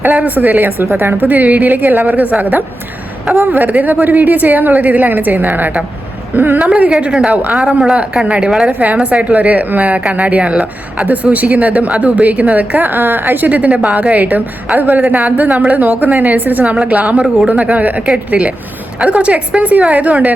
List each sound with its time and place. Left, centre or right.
0.2 s a woman's voice: right
1.3 s a woman's voice: right
7.7 s a woman's voice: centre
8.6 s speech: right
13.7 s a woman's voice: right